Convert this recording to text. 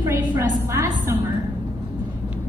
Pray for us last summer.